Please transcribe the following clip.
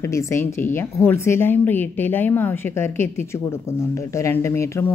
Design ചെയ്യാം. ഹോൾസെയിലായും റീറ്റെയിലായും ആവശ്യക്കാർക്ക് എത്തിച്ചു കൊടുക്കുന്നുണ്ട് കേട്ടോ. 2 മീറ്റർ.